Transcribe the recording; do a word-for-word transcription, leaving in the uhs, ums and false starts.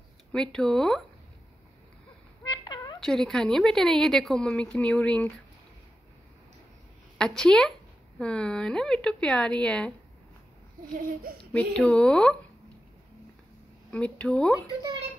मिट्ठू, चूरी खानी है बेटे ने। ये देखो मम्मी की न्यू रिंग अच्छी है। हाँ ना मिट्टू, प्यारी है। मिट्टू मिट्टू।